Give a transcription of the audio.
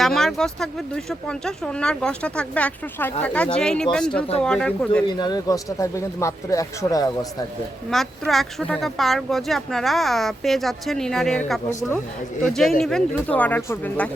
আমার গজ থাকবে 250, ওনার গজটা থাকবে 160 টাকা। যেই নেবেন দ্রুত অর্ডার করবেন। ইনারের গজটা থাকবে কিন্তু মাত্র 100 টাকা গজ থাকবে। মাত্র 100 টাকা পার গজে আপনারা পেয়ে যাচ্ছেন ইনারের কাপড়গুলো। তো যেই নেবেন দ্রুত অর্ডার করবেন।